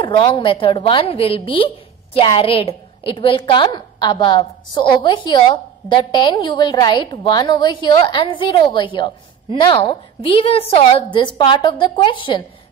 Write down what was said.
Wrong method. 1 will be carried. It will come above. So over here, the 10 you will write 1 over here and 0 over here. Now we will solve this part of the question.